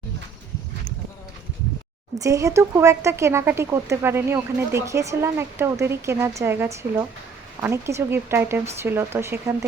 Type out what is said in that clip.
যেহেতু খুব একটা কেনাকাটি করতে পারেনি, ওখানে দেখিয়েছিলাম একটা ওদেরই কেনার জায়গা ছিল, অনেক কিছু গিফট আইটেমস ছিল, তো সেখান থেকে।